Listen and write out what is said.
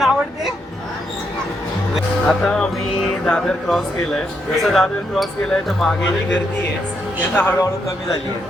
आवडते. आता आम्ही दादर क्रॉस केलंय. जसं दादर क्रॉस केलंय तर मागे जी गर्दी आहे ती आता हळूहळू कमी झाली आहे.